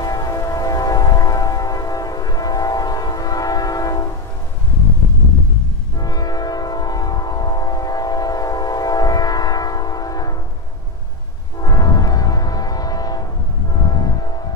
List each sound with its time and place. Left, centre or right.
0.0 s train: left
5.9 s train: left
11.6 s music: left